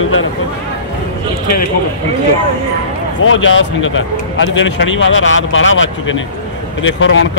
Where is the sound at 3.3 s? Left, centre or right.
Left.